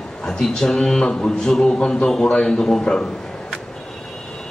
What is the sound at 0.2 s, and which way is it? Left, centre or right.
A man's voice, centre.